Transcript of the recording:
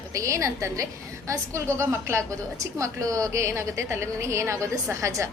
ಏನಂತಂದರೆ, ಸ್ಕೂಲ್ಗೆ ಹೋಗೋ ಮಕ್ಕಳಾಗ್ಬೋದು, ಚಿಕ್ಕ ಮಕ್ಳಿಗೆ ಏನಾಗುತ್ತೆ, ತಲೆನಲ್ಲಿ ಏನಾಗೋದು ಸಹಜ.